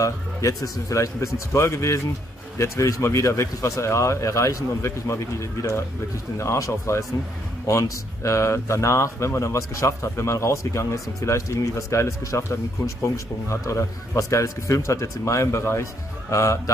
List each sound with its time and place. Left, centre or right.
0.0 s speech: left
3.0 s speech: left